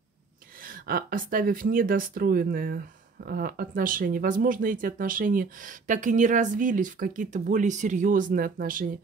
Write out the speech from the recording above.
Оставив недостроенные отношения. Возможно, эти отношения так и не развились в какие-то более серьезные отношения.